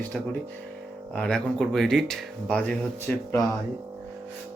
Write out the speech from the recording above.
চেষ্টা করি। আর এখন করবো এডিট। বাজে হচ্ছে প্রায়